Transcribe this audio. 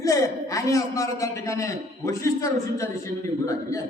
आणि असणार त्या ठिकाणी वशिष्ठ ऋषींच्या दिशेने निघू लागले.